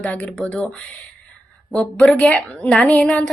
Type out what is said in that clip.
ಆಗಿರ್ಬೋದು, ಒಬ್ಬರಿಗೆ ನಾನು ಏನಂತ.